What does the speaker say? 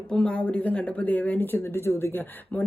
അപ്പം ആ ഒരു ഇതും കണ്ടപ്പോൾ ദേവയാനി ചെന്നിട്ട് ചോദിക്കുക, മോനെ.